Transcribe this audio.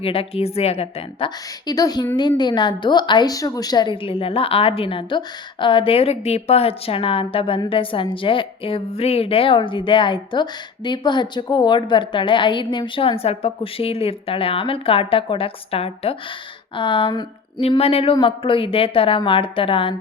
ಇಡೋಕ್ಕೆ easy ಆಗುತ್ತೆ ಅಂತ. ಇದು ಹಿಂದಿನ ದಿನದ್ದು, ಐಶುಗೆ ಹುಷಾರಿರ್ಲಿಲ್ಲಲ್ಲ ಆ ದಿನದ್ದು. ದೇವ್ರಿಗೆ ದೀಪ ಹಚ್ಚೋಣ ಅಂತ ಬಂದರೆ ಸಂಜೆ ಎವ್ರಿ ಡೇ ಅವಳ್ದು ಇದೇ ಆಯಿತು. ದೀಪ ಹಚ್ಚೋಕ್ಕೂ ಓಡಿ ಬರ್ತಾಳೆ, 5 ನಿಮಿಷ ಒಂದು ಸ್ವಲ್ಪ ಖುಷೀಲಿ ಇರ್ತಾಳೆ, ಆಮೇಲೆ ಕಾಟ ಕೊಡೋಕ್ಕೆ ಸ್ಟಾರ್ಟ್. ನಿಮ್ಮನೇಲೂ ಮಕ್ಕಳು ಇದೇ ಥರ ಮಾಡ್ತಾರಾ ಅಂತ.